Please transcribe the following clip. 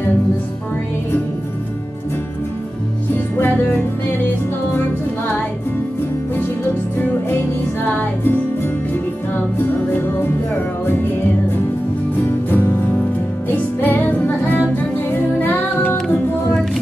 In the spring, she's weathered many storms in life. When she looks through Amy's eyes, she becomes a little girl again. They spend the afternoon out on the porch.